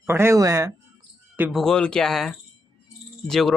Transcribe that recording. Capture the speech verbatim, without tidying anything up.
पढ़े हुए हैं कि भूगोल क्या है, जियोग्राफी।